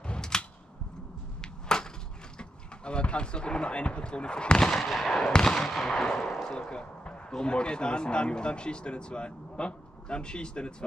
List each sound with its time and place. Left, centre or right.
0.3 s a sound: centre
2.3 s speech: left
4.8 s gunshot: centre
5.2 s fireworks: centre
5.7 s gunshot: centre
6.4 s speech: centre